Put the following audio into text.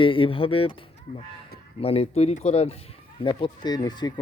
এভাবে মানে তৈরি করার নেপথ্যে নিশ্চয়ই।